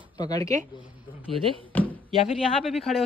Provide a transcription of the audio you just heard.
पकड़ के, ये दे, या फिर यहाँ पे भी खड़े हो।